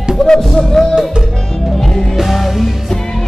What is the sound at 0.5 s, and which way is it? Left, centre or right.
Music, centre.